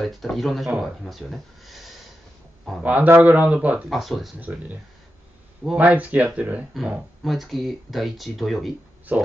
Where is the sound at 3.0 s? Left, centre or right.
Right.